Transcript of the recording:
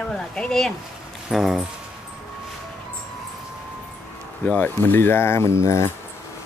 Là cải đen. À. Rồi mình đi ra mình.